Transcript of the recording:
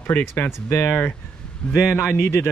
Pretty expansive there. Then I needed a